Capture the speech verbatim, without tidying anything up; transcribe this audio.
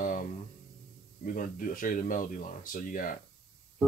Um, we're gonna do show you the melody line. So you got.